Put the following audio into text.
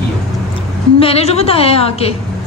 मैंने जो बताया आके।